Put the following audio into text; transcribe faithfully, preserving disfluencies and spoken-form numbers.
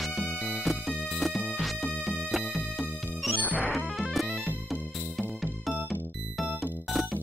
(no speech)